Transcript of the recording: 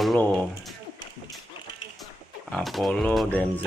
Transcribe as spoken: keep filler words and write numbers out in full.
Apollo, Apollo D M Z.